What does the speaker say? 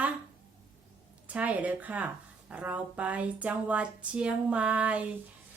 ใช่เลยค่ะ เราไปจังหวัดเชียงใหม่